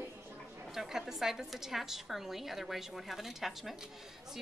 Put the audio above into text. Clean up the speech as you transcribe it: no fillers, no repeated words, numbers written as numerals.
Don't cut the side that's attached firmly, otherwise you won't have an attachment. So